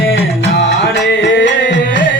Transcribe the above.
நானே.